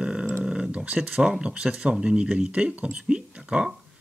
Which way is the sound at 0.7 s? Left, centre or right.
Right.